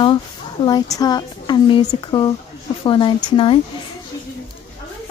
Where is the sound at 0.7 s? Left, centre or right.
Centre.